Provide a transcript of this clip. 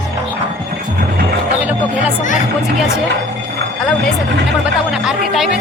તમે લોકો ઘેલા સોમનાથ પહોંચી ગયા છીએ. અલાઉડ રહેશે તો તમને પણ બતાવો ને આરતી ટાઈમે.